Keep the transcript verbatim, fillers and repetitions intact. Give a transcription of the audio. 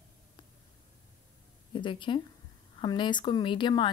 ये देखें, हमने इसको मीडियम आंच।